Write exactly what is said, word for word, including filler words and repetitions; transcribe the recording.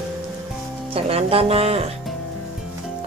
จากนั้นด้านหน้า